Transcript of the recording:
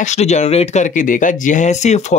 Text generate करके देगा। जैसे फॉर